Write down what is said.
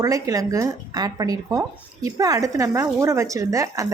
உருளைக்கிழங்கு ஆட் பண்ணியிருக்கோம். இப்போ அடுத்து நம்ம ஊற வச்சுருந்த அந்த